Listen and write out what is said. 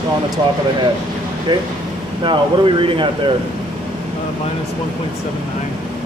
On the top of the head. Okay. Now, what are we reading at there? Minus 1.79.